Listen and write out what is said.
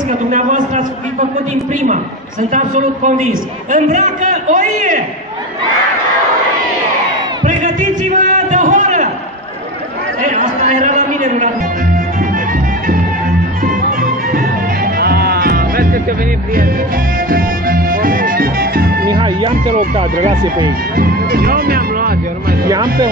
Că dumneavoastră ați fi făcut din prima. Sunt absolut convins. Îmbracă oie! Îmbracă oie! Pregătiți-vă de horă! E, asta era la mine, nu la... Vezi că ți-a venit prieten. Mihai, ia-mi te rog cadre, lasă pe ei. Eu mi-am luat, eu nu mai Ia-mi pe.